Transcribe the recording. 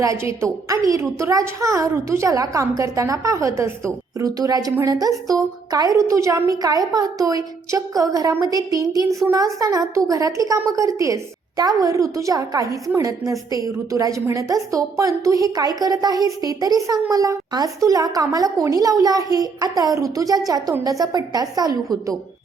ऋतुराज येतो आणि ऋतुराज हा ऋतुजाला काम करताना पाहत असतो. ऋतुराज म्हणत असतो, काय ऋतुजा, मी काय पाहतोय? चक्क घरामध्ये तीन तीन सुना असताना तू घरातली कामं करतेस. त्यावर ऋतुजा काहीच म्हणत नसते. ऋतुराज म्हणत असतो, पण तू हे काय करत आहेस ते तरी सांग मला. आज तुला कामाला कोणी लावलं आहे? आता ऋतुजाच्या तोंडाचा पट्टा चालू होतो.